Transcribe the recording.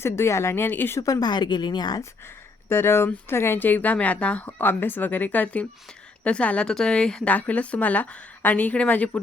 सिद्धू आला नाही आणि इशू पण बाहेर गेली नाही आज. तर सगळ्यांची एक्झाम आहे आता, अभ्यास वगैरे करतील. तसं आला तर ते दाखवेलच तुम्हाला. आणि इकडे माझी पूर्ण.